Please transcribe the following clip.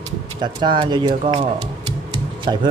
จัดจ้านเยอะๆก็ ใส่เพิ่ม